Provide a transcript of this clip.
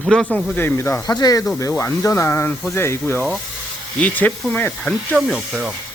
불연성 소재입니다. 화재에도 매우 안전한 소재이고요. 이 제품에 단점이 없어요.